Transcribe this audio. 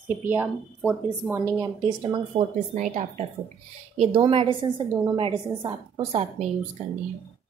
Sepia 4 pills morning empty stomach, 4 pills night after food. ये दो medicine है, दोनों मेडिसिन आपको साथ में यूज़ करनी है।